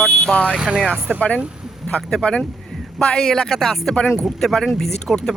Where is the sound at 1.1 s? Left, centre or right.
Centre.